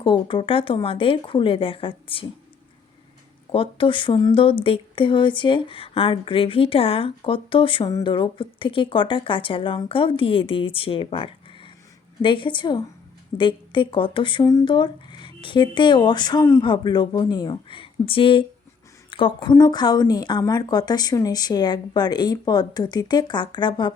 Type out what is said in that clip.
কৌটোটা তোমাদের খুলে দেখাচ্ছি। কত সুন্দর দেখতে হয়েছে, আর গ্রেভিটা কত সুন্দর। ওপর থেকে কটা কাঁচা লঙ্কাও দিয়ে দিয়েছি এবার। দেখেছো দেখতে কত সুন্দর, খেতে অসম্ভব লোভনীয়। যে কখনো খাওনি আমার কথা শুনে সে একবার এই পদ্ধতিতে কাঁকড়া ভাপ।